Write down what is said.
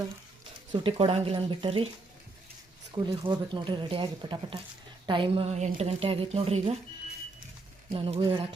ಸೂಟಿ ಕೊಡಂಗಿಲ್ಲ ಅಂದ್ಬಿಟ್ಟರಿ. ಸ್ಕೂಲಿಗೆ ಹೋಗ್ಬೇಕು ನೋಡ್ರಿ ರೆಡಿಯಾಗಿ ಪಟ ಪಟ. ಟೈಮ್ 8 ಗಂಟೆ ಆಗೈತೆ ನೋಡ್ರಿ ಈಗ. ನನಗೂ ಹೇಳಕ್ಕೆ.